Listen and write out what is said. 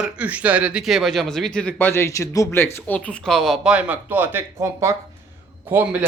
3 daire dikey bacamızı bitirdik. Baca içi dubleks 30 kava Baymak Duatek kompakt kombile.